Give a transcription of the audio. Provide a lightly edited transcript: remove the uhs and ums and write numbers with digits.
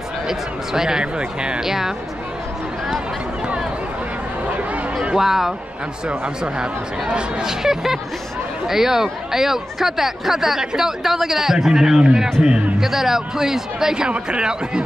It's sweaty. Yeah, I really can't. Yeah. Wow. I'm so happy. Hey yo, hey yo, cut that, cut that. Don't look at that. Second down and 10. Get that out, please. Thank you. I'm going to cut it out.